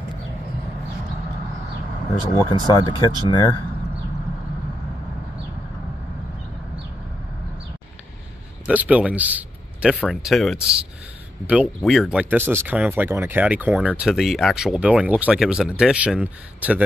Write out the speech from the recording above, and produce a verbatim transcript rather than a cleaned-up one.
There's a look inside the kitchen there. This building's different too. It's built weird. Like, this is kind of like on a catty corner to the actual building. Looks like it was an addition to